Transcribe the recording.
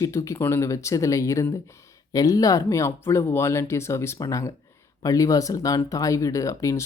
தூக்கி கொண்டு வந்து வச்சதில் இருந்து எல்லாருமே அவ்வளவு வாலண்டியர் சர்வீஸ் பண்ணாங்க. பள்ளிவாசல் தான் தாய் வீடு அப்படின்னு.